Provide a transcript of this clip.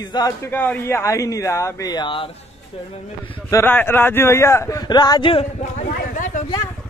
Pizza आ चुका है और ये आ ही नहीं रहा अबे यार। तो राजू भैया, राजू। हो गया।